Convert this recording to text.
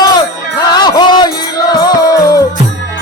না হইল।